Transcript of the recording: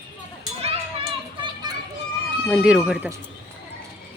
मंदिर उघडतात.